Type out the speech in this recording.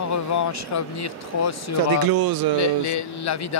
En revanche revenir trop sur Faire des gloses. La vie.